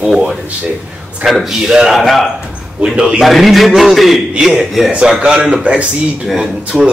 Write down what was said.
Ford and shit. It's kind of beat up. Window But it did the thing. Yeah. So I got in the back seat, two of